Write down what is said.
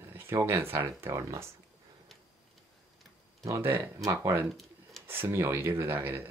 表現されております。ので、まあこれ、墨を入れるだけで。